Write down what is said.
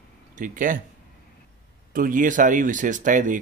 ठीक है, तो ये सारी विशेषताएं देख।